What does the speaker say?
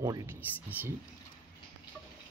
On le glisse ici.